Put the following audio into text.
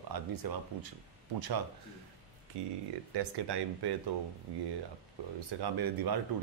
आदमी से वहाँ पूछा कि टेस्ट के टाइम पे तो ये आप, उसने कहा मेरे दीवार टूट।